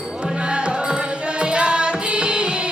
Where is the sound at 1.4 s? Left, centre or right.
Right.